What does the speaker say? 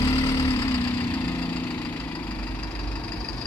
(no speech)